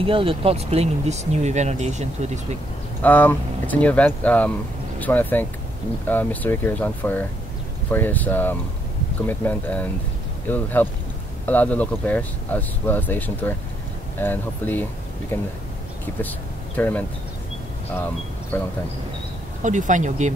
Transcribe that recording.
Miguel, your thoughts playing in this new event on the Asian Tour this week? It's a new event. Just want to thank Mr. Ricky Razon for his commitment, and it will help a lot of the local players as well as the Asian Tour, and hopefully we can keep this tournament for a long time. How do you find your game?